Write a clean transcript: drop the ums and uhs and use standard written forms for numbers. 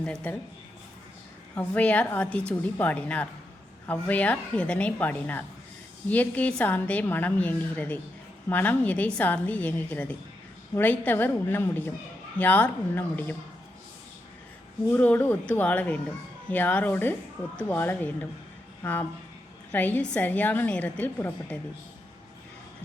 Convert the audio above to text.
தேர்ந்தெடுத்தல். ஔவையார் ஆத்திச்சூடி பாடினார். ஔவையார் எதனை பாடினார்? இயற்கை சார்ந்தே மனம் இயங்குகிறது. மனம் எதை சார்ந்து இயங்குகிறது? உழைத்தவர் உண்ண முடியும். யார் உண்ண முடியும்? ஊரோடு ஒத்து வாழ வேண்டும். யாரோடு ஒத்து வாழ வேண்டும்? ஆம். ரயில் சரியான நேரத்தில் புறப்பட்டது.